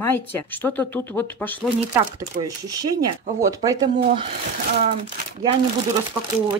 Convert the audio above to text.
Понимаете, что-то тут вот пошло не так, такое ощущение. Вот, поэтому я не буду распаковывать.